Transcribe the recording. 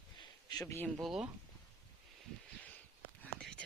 Щоб їм було. Дивіться.